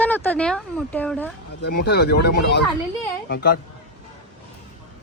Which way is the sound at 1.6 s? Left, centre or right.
Left.